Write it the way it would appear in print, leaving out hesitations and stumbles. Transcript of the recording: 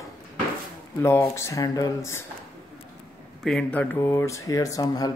Locks, handles, paint the doors. Here some help.